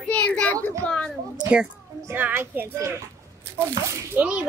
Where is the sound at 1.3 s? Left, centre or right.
Centre.